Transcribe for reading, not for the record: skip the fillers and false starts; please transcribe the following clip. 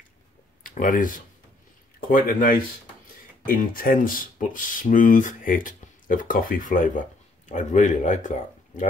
That is quite a nice, intense but smooth hit of coffee flavour. I really like that.